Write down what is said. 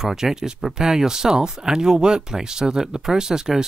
project is to prepare yourself and your workplace so that the process goes